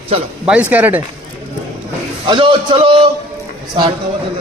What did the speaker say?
चलो. 22 कॅरेट है. आ जाओ, चलो. 60.